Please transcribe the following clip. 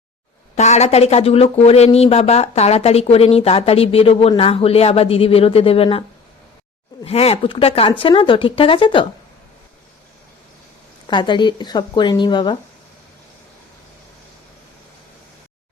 তাড়াতাড়ি কাজগুলো করে নি বাবা, তাড়াতাড়ি করে নি, তাড়াতাড়ি বেরোবো, না হলে আবার দিদি বেরোতে দেবে না। হ্যাঁ, পুচকুটা কাঁদছে না তো? ঠিকঠাক আছে তো? তাড়াতাড়ি সব করে নি বাবা।